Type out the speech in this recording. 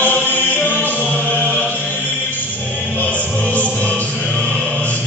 Бога прославляє.